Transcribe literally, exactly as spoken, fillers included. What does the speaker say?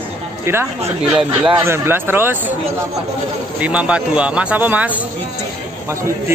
Kira? sembilan belas. sembilan belas terus lima empat dua. Mas apa, Mas? Mas Widi.